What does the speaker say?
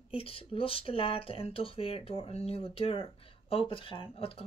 Iets los te laten en toch weer door een nieuwe deur open te gaan. Het kan.